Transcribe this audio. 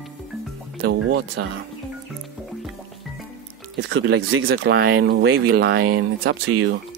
the water. It could be like zigzag line, wavy line, it's up to you.